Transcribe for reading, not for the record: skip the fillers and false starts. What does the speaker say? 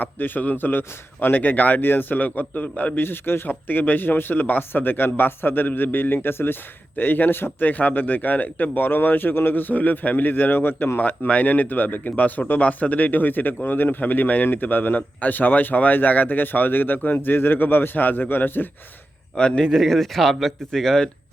আত্মীয় স্বজন ছিল, অনেকে গার্ডিয়ান ছিল, কত। আর বিশেষ করে সব থেকে বেশি সমস্যা ছিল বাচ্চাদের, কারণ বাচ্চাদের যে বিল্ডিংটা ছিল, তো এইখানে সব থেকে খারাপ লাগতো, কারণ একটা বড় মানুষের কোনো কিছু হইলেও ফ্যামিলি যেরকম একটা মাইনে নিতে পারবে, কিন্তু বা ছোটো বাচ্চাদের এটা হয়েছে, এটা কোনোদিন ফ্যামিলি মাইনে নিতে পারবে না। আর সবাই সবাই জায়গা থেকে সহযোগিতা করেন, যে যেরকমভাবে সাহায্য করেন। আসলে আমার নিজের কাছে খারাপ লাগতেছে, কারণ।